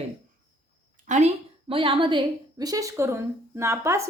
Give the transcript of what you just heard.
आणि मग यामध्ये विशेष करून नापास.